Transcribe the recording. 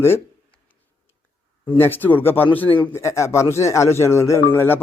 Next കൊടുക്കുക. Permission, നിങ്ങൾ permission hello ചെയ്യേണ്ടതുണ്ട്. നിങ്ങളെല്ലാ.